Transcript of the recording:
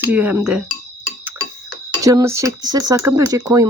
Hem de. Canınız çektiyse sakın böcek koymayın.